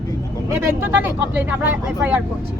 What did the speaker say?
নেবেন তো তাহলে কমপ্লেন, আমরা এফআইআর করছি।